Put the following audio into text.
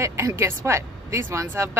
And guess what? These ones have